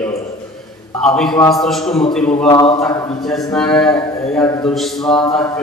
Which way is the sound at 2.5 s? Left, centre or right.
Centre.